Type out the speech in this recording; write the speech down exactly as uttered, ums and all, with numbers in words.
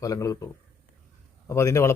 ഫലങ്ങൾ കിട്ടുള്ളൂ. അപ്പോൾ അതിന്റെ വള.